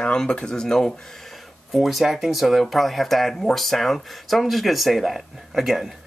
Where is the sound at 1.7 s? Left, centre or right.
Centre.